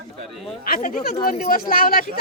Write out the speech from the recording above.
आता तिथं 2 दिवस लावला तिथं.